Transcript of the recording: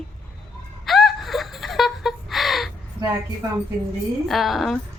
రాఖీ పంపింది.